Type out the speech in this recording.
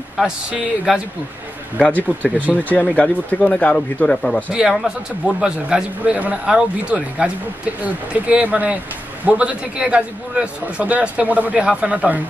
আসছি গাজীপুর। গাজীপুর থেকে। শুনেছি আমি গাজীপুর থেকে অনেক আরো ভিতরে আপনার বাসা। জি, আমার বাসা হচ্ছে বোর্ডবাজার, গাজীপুরে, মানে আরো ভিতরে। গাজীপুর থেকে মানে বোর্ডবাজার থেকে গাজীপুরে সদরে আসতে মোটামুটি half an hour time.